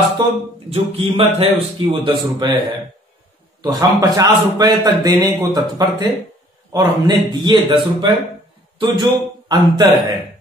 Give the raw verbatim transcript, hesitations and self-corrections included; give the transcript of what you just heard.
वास्तव जो कीमत है उसकी वो दस रुपए है, तो हम पचास रुपए तक देने को तत्पर थे और हमने दिए दस रुपए, तो जो अंतर है।